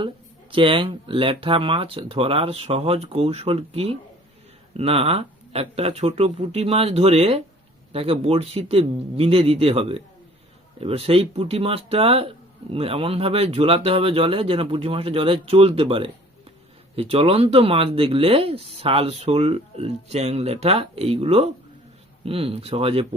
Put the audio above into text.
চ্যাং, ল্যাঠা মাছ ধরার সহজ কৌশল কি? না, একটা ছোট পুঁটি মাছ ধরে তাকে বড়শিতে বিঁধে দিতে হবে। এবার সেই পুঁটি মাছটা এমনভাবে ঝোলাতে হবে জলে যেন পুঁটি মাছটা জলে চলতে পারে। সেই চলন্ত মাছ দেখলে শাল, শোল, চ্যাং, ল্যাঠা এইগুলো সহজে।